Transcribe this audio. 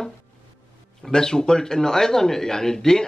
بس وقلت انه أيضا يعني الدين.